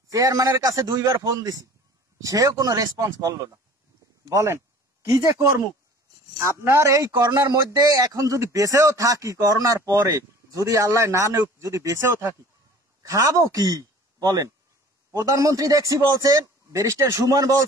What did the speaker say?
চেয়ারম্যানের কাছে দুইবার ফোন দিছি, সেও কোনো রেসপন্স করলো না। বলেন কি যে কর্ম আপনার এই করোনার মধ্যে। এখন যদি বেঁচেও থাকি, করোনার পরে যদি আল্লাহ না নেউক, যদি বেঁচেও থাকি, খাবো কি বলেন? প্রধানমন্ত্রী দেখছি বলছেন, ব্যারিস্টার সুমন বলছেন।